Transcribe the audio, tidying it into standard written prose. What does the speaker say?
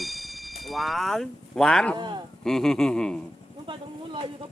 หวาน หวาน ไปตรงนู้นเลยอยู่ตรง